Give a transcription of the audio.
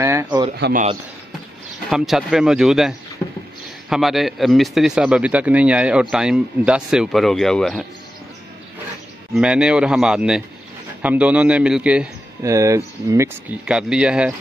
मैं और हमाद हम छत पे मौजूद हैं। हमारे मिस्त्री साहब अभी तक नहीं आए और टाइम 10 से ऊपर हो गया हुआ है। मैंने और हमाद ने, हम दोनों ने मिलके मिक्स कर लिया है।